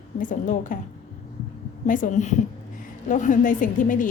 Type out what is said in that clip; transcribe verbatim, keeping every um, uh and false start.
ไม่สนโลกค่ะ ไม่สน โลกในสิ่งที่ไม่ดี